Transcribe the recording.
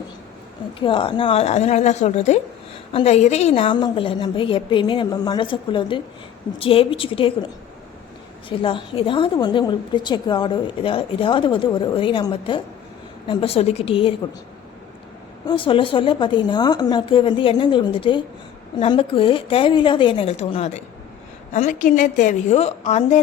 ஓகேவா? நான் அதனால தான் சொல்கிறது, அந்த இறை நாமங்களை நம்ம எப்பயுமே நம்ம மனசுக்குள்ளே வந்து ஜெபிச்சுக்கிட்டே இருக்கணும். சரிங்களா? ஏதாவது வந்து உங்களுக்கு பிடிச்ச காடோ ஏதாவது வந்து ஒரு இறை நாமத்தை நம்ம சொல்லிக்கிட்டே இருக்கணும். சொல்ல சொல்ல பார்த்திங்கன்னா நமக்கு வந்து எண்ணங்கள் வந்துட்டு நமக்கு தேவையில்லாத எண்ணங்கள் தோணாது. நமக்கு என்ன தேவையோ அந்த.